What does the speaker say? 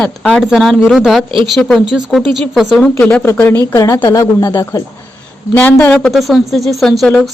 8 जणांविरोधात 125 कोटीची फसवणूक केल्याप्रकरणी करण्यात आला गुन्हा दाखल. ज्ञानधारा पतसंस्थेचे संचालक.